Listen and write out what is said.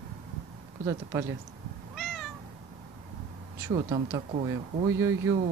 Куда ты полез? Что там такое? Ой-ой-ой.